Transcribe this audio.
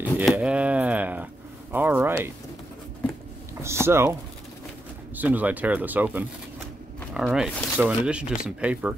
Yeah. All right. So, as soon as I tear this open, all right. So in addition to some paper,